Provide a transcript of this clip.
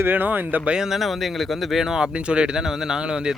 வேணும், இந்த பயம் தானே வந்து எங்களுக்கு வந்து வேணும் அப்படின்னு சொல்லிட்டு தானே வந்து நாங்களும் வந்து.